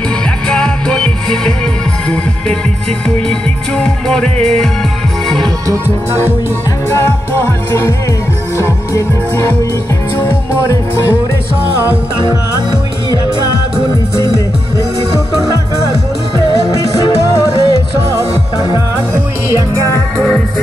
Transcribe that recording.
একা গনিস নে, গুনতে দিছি তুই কিছু মরে। জোছনা তুই একা পোহাসনে, সঙ্গে দিছি তুই কিছু মরে। ওরে সব টাকা তুই একা গুনিস নে, একটি দুটো টাকা গুনতে দিছি মরে। সব টাকা তুই একা গুনিস।